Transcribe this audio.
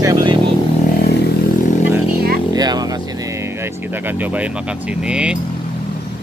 Saya beli, Bu. Sini ya. Ya, makasih nih guys, kita akan cobain makan sini.